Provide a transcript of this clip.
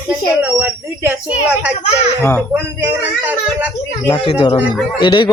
হ্যাঁ। লাকড়ি দিয়ে এটাই।